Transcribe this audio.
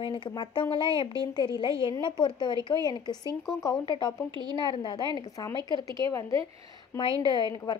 எனக்கு மற்றவங்களாம் எப்படின்னு தெரியல, என்னை பொறுத்த வரைக்கும் எனக்கு சிங்க்கும் கவுண்டர் டாப்பும் க்ளீனாக இருந்தால் தான் எனக்கு சமைக்கிறதுக்கே வந்து மைண்டு எனக்கு ஒர்க்.